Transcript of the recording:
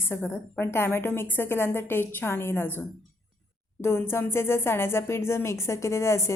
करत, पण tomato mix केल्यानंतर टेस्ट छान येईल अजून. 2 चमचे जर चण्याचं पीठ जर मिक्स केलेलं असेल.